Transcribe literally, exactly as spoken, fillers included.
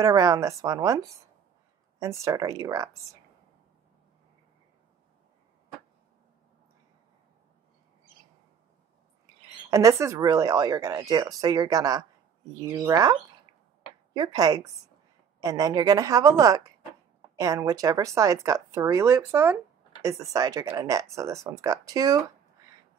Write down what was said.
Around this one once and start our U-wraps. And this is really all you're gonna do. So you're gonna U-wrap your pegs, and then you're gonna have a look, and whichever side's got three loops on is the side you're gonna knit. So this one's got two,